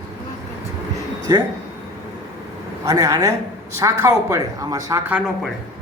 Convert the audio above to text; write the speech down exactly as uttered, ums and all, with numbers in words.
છે. અને આને શાખાઓ પડે, આમાં શાખા ન પડે.